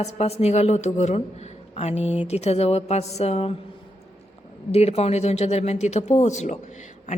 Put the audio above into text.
आसपास निघालो होतो घरून आणि तिथं जवळपास 1:30 1:45च्या दरम्यान तिथं पोहोचलो. आणि.